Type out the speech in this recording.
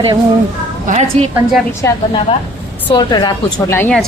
હું ભાજી પંજાબી શાક બનાવવા સોલ્ટ રાખું છું, એટલે અહીંયા.